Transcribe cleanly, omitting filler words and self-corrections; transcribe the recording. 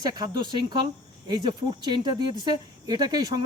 খাদ্য শৃঙ্খল, এই যে ফুড চেইনটা দিয়ে দিছে, এটাকেই।